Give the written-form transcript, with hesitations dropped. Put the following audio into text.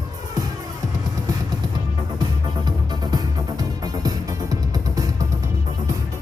(no speech)